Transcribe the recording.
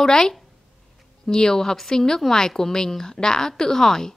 Đấy? Nhiều học sinh nước ngoài của mình đã tự hỏi.